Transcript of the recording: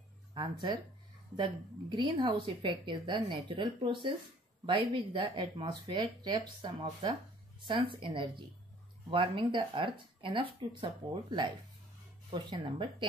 Answer. The greenhouse effect is the natural process by which the atmosphere traps some of the sun's energy, warming the earth enough to support life. Question number 10.